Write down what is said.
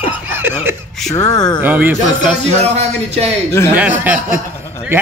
Sure. You want to be the first customer? I don't have any change. Yeah.